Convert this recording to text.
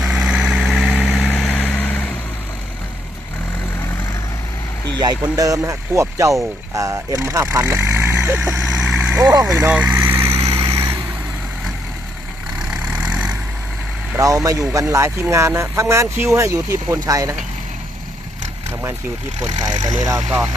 พี่ใหญ่คนเดิมนะฮะควบเจ้าM5000นะ โอ้ยน้อง เรามาอยู่กันหลายทีมงานนะทำงานคิวฮะอยู่ที่พลชัยนะฮะ ทำงานคิวที่พลชัยตอนนี้เราก็